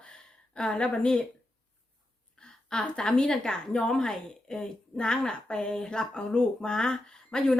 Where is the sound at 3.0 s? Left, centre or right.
Centre.